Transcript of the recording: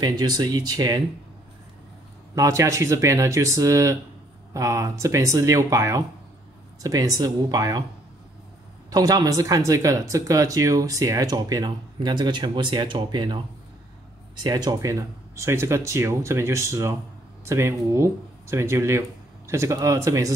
边就是1000，然后下去这边呢就是这边是600哦，这边是500哦。通常我们是看这个的，这个就写在左边哦。你看这个全部写在左边哦，写在左边的，所以这个9这边就10哦，这边5，这边就6，所以这个2这边是。